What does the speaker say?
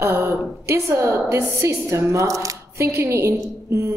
This system, thinking in